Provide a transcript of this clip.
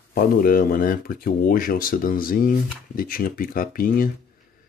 Panorama, né? Porque o hoje é o sedanzinho, ele tinha picapinha.